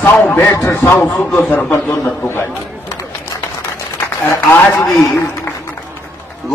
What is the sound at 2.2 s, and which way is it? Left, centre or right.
Speech, left.